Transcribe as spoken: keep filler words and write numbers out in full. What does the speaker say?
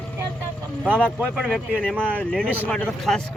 તો આવા કોઈ પણ વ્યક્તિ અને એમાં લેડીઝ માટે તો ખાસ.